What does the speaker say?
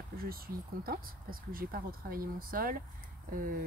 Je suis contente parce que j'ai pas retravaillé mon sol.